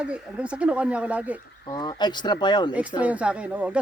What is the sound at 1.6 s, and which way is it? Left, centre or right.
Speech, centre.